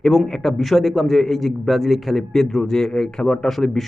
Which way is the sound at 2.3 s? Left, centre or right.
Centre.